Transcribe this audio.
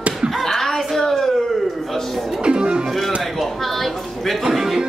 ナイス。よし、17いこう。はい。ベッドでいけ。